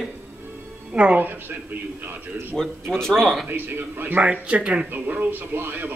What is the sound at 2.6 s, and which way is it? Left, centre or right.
Speech, centre.